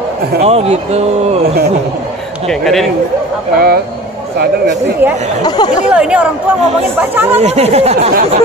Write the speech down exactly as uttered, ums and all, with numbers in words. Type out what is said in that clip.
Oh gitu. Oke, Kak Denny. Uh, sadar nggak sih? Ya. Ini loh, ini orang tua ngomongin pacaran.